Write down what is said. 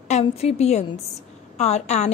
Amphibians are